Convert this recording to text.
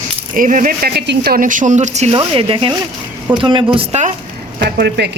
এইভাবে প্যাকেটিংটা অনেক সুন্দর ছিল। এই দেখেন, প্রথমে বস্তা, তারপরে প্যাকেট।